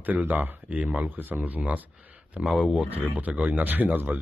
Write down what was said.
Matylda i jej maluchy są już u nas. Te małe łotry, bo tego inaczej nazwać.